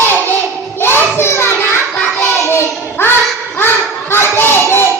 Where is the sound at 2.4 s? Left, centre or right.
Left.